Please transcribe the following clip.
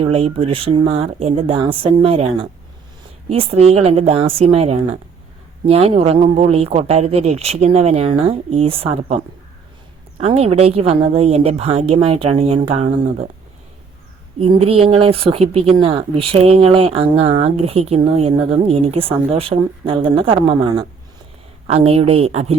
ഈ പുരുഷന്മാർ എന്റെ ദാസന്മാരാണ്. ഈ സ്ത്രീകൾ എന്റെ ദാസിമാരാണ്. ഞാൻ ഉറങ്ങുമ്പോൾ ഈ കൊട്ടാരത്തെ രക്ഷിക്കുന്നവനാണ് ഈ സർപ്പം. അങ്ങ് ഇവിടേക്ക് വന്നത് എന്റെ ഭാഗ്യമായിട്ടാണ് ഞാൻ കാണുന്നത്. ഇന്ദ്രിയങ്ങളെ സുഖിപ്പിക്കുന്ന വിഷയങ്ങളെ അങ്ങ് ആഗ്രഹിക്കുന്നു എന്നതും എനിക്ക് സന്തോഷം നൽകുന്ന കർമ്മമാണ്. അങ്ങയുടെ